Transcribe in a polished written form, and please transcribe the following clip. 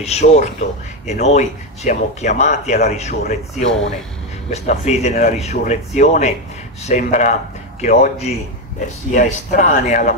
Risorto e noi siamo chiamati alla risurrezione. Questa fede nella risurrezione sembra che oggi sia estranea alla